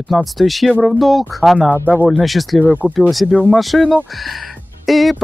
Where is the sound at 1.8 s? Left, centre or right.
Centre.